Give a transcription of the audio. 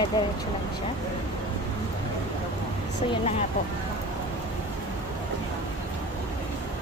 Diretso lang siya. So, yun na nga po.